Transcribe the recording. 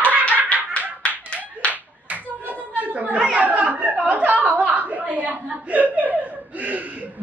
哎呀，講粗口啊！係啊。